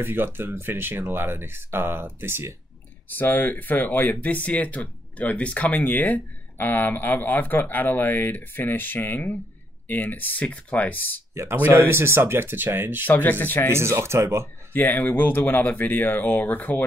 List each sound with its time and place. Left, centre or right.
0.0 s speech: right
3.1 s speech: left
11.7 s speech: right
13.0 s speech: left
13.7 s speech: right
14.7 s speech: left